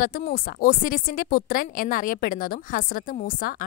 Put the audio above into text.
മൂസ. ഒസിരിസിന്റെ പുത്രൻ എന്നറിയപ്പെടുന്നതും ഹസ്രത്ത് മൂസ.